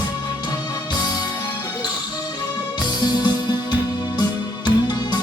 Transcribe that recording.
(no speech)